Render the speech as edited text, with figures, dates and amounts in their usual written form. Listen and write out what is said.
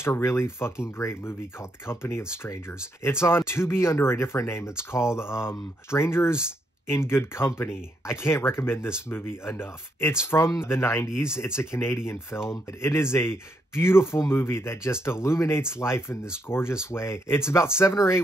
A really fucking great movie called The Company of Strangers. It's on Tubi under a different name. It's called Strangers in Good Company. I can't recommend this movie enough. It's from the 90s. It's a Canadian film. It is a beautiful movie that just illuminates life in this gorgeous way. It's about 7 or 8